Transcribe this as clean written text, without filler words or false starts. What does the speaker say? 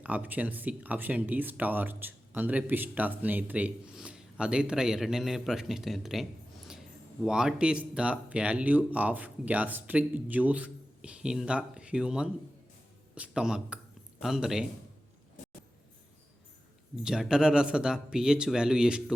Option D starch, ಅಂದರೆ ಪಿಷ್ಟ ಸ್ನೇಹಿತರೆ. ಅದೇ ಥರ ಎರಡನೇ ಪ್ರಶ್ನೆ ಸ್ನೇಹಿತರೆ, What is the value of gastric juice in the human stomach? ಅಂದರೆ ಜಠರ ರಸದ pH value ಎಷ್ಟು?